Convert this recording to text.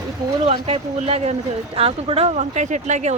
ఈ పువ్వులు వంకాయ పువ్వులాగే ఉన్నాయి. ఆకులు కూడా వంకాయ చెట్లాగే.